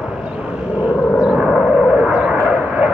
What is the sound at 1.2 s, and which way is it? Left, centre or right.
Vehicle, right.